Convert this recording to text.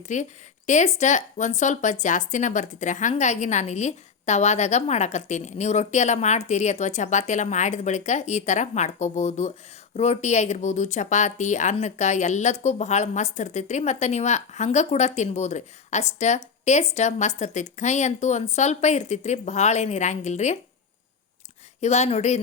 Taste ಒಂದು ಸ್ವಲ್ಪ ಜಾಸ್ತಿನೇ ಬರ್ತೈತ್ರಿ. ಹಾಗಾಗಿ ನಾನಿಲ್ಲಿ ತವಾದಾಗ ಮಾಡಾಕತ್ತೀನಿ. ನೀವು ರೊಟ್ಟಿ ಎಲ್ಲ ಮಾಡ್ತೀರಿ ಅಥವಾ ಚಪಾತಿ ಎಲ್ಲ ಮಾಡಿದ ಬಳಿಕ ಈ ಥರ ಮಾಡ್ಕೋಬೋದು. ರೋಟಿ ಆಗಿರ್ಬೋದು, ಚಪಾತಿ, ಅನ್ನಕ್ಕೆ ಎಲ್ಲದಕ್ಕೂ ಭಾಳ ಮಸ್ತ್ ಇರ್ತೈತ್ರಿ. ಮತ್ತು ನೀವು ಹಂಗೆ ಕೂಡ ತಿನ್ಬೋದು ರೀ, ಅಷ್ಟು ಟೇಸ್ಟ್ ಮಸ್ತ್ ಇರ್ತೈತಿ. ಕೈ ಅಂತೂ ಒಂದು ಸ್ವಲ್ಪ ಇರ್ತೈತ್ರಿ, ಭಾಳ ಏನು ಇರಂಗಿಲ್ಲ ರೀ. ಇವಾಗ ನೋಡ್ರಿ.